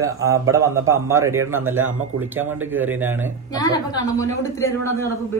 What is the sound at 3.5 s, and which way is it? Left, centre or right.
A woman's voice, centre.